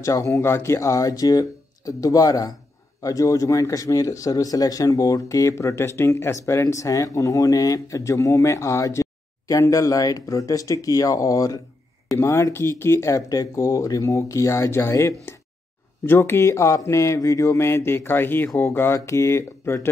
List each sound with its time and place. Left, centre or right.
0.0 s speech: left